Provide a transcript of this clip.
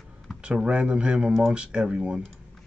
to random him amongst everyone.